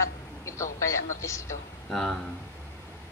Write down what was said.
Itu kayak notis itu. Ah.